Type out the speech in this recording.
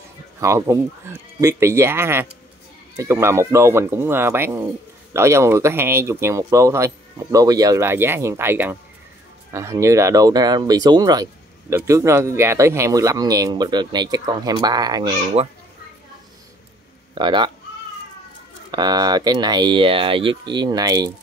Họ cũng biết tỷ giá ha. Nói chung là một đô mình cũng bán đổi cho mọi người có 20.000 một đô thôi. Một đô bây giờ là giá hiện tại gần hình như là đô nó bị xuống rồi. Đợt trước nó ra tới 25.000, mà đợt này chắc còn 23.000 quá. Rồi đó. Cái này với cái này.